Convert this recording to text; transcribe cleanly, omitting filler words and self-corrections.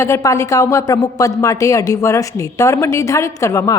નગરપાલિકાઓમાં પ્રમુખ પદ માટે 2.5 વર્ષની ટર્મ નિર્ધારિત કરવામાં.